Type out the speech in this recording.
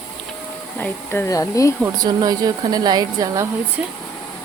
লাইটটা জ্বালি ওর জন্য, ওই যে ওখানে লাইট জ্বালা হয়েছে।